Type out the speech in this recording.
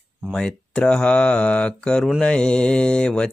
मैत्रः करुण एव.